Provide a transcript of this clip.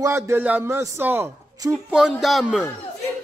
De la main sont Chupondam.